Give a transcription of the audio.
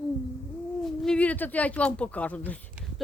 Не вірите, то я вам покажу.